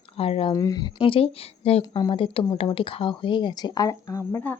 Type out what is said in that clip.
আর এটাই, যাই হোক, আমাদের তো মোটামুটি খাওয়া হয়ে গেছে। আর আমরা।